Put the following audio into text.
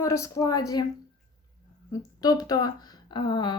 Розкладі. Тобто